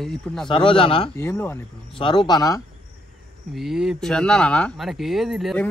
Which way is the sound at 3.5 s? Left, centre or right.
Centre.